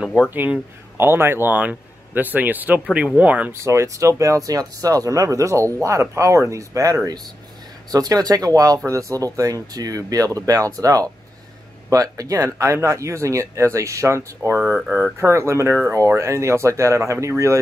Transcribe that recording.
Working all night long. This thing is still pretty warm, so it's still balancing out the cells. Remember, there's a lot of power in these batteries. So it's going to take a while for this little thing to be able to balance it out. But again, I'm not using it as a shunt or current limiter or anything else like that. I don't have any relays.